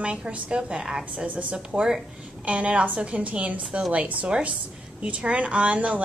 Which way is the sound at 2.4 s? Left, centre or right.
Right.